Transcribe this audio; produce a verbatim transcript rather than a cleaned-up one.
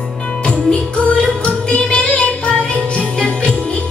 ഉണ്ണിക്കൂരു കുത്തി മെല്ലെ പറിച്ചിട്ട്.